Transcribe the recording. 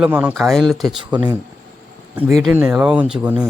మనం కాయలు తెచ్చుకొని వీటిని నిల్వ ఉంచుకొని.